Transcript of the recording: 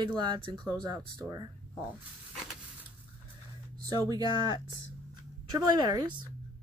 Big Lots and Closeout Store haul. So we got AAA batteries.